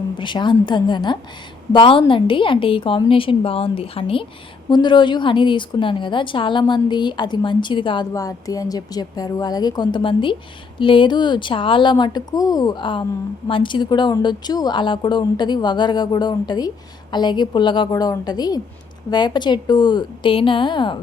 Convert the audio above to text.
ప్రశాంతంగాన. బాగుందండి. అంటే ఈ కాంబినేషన్ బాగుంది. హనీ ముందు రోజు హనీ తీసుకున్నాను కదా, చాలామంది అది మంచిది కాదు భారతి అని చెప్పి చెప్పారు. అలాగే కొంతమంది లేదు చాలా మటుకు మంచిది కూడా ఉండొచ్చు, అలా కూడా ఉంటుంది, వగరుగా కూడా ఉంటుంది, అలాగే పుల్లగా కూడా ఉంటుంది. వేప చెట్టు తేనె.